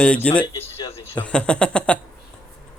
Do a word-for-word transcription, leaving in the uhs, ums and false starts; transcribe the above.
İlgili Geçeceğiz inşallah.